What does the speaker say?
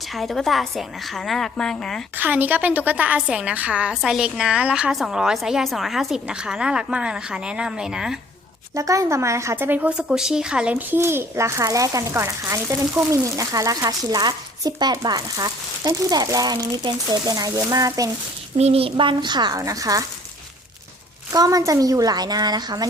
ใช้ตุ๊กตาอัดเสียงนะคะ น่ารักมากนะ ค่ะนี่ก็เป็นตุ๊กตาอัดเสียงนะคะไซส์เล็กนะ ราคา 200 ไซส์ใหญ่ 250 นะคะ น่ารักมากนะคะ แนะนำเลยนะ แล้วก็อย่างต่อมานะคะจะเป็นพวกสกูชี่ค่ะเริ่มที่ราคาแรกกันก่อนนะคะอันนี้จะเป็นพวกมินินะคะ ราคาชิ้นละ 18 บาทนะคะเริ่มที่แบบแรกอันนี้มีเป็นเซตเลยนะเยอะมากเป็น mini bun ขาวนะคะ ก็มันจะมีอยู่หลายหน้านะคะมัน